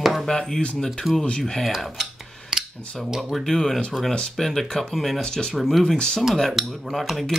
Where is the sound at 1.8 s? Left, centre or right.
Centre.